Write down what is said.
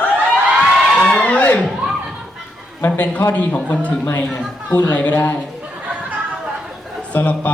โอ้ย มันเป็นข้อดีของคนถือไมค์ไงพูดอะไรก็ได้ ซาลาเปา